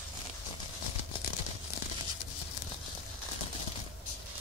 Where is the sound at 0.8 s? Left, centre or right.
Left.